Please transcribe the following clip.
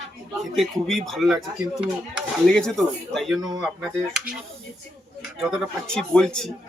খেতে খুবই ভালো লাগছে, কিন্তু ভালো লেগেছে তো তাই জন্য আপনাদের যতটা পাচ্ছি বলছি।